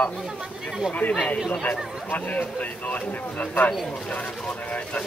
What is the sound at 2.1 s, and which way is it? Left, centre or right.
Speech, left.